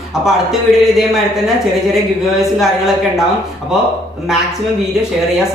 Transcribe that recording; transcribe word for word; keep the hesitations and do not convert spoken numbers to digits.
അപ്പൊ അടുത്ത വീഡിയോയിൽ ഇതേമാതിരി തന്നെ ചെറിയ ചെറിയ ഗിവ് അവേസും കാര്യങ്ങളൊക്കെ ഉണ്ടാവും. അപ്പോൾ maximum video share ചെയ്യുക.